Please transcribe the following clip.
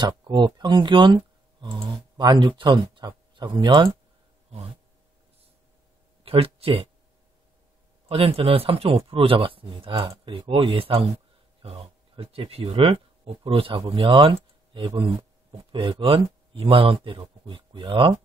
잡고 평균 16,000 잡으면 결제 퍼센트는 3.5% 잡았습니다. 그리고 예상 결제 비율을 5% 잡으면 레이븐 목표액은 2만원대로 보고 있고요.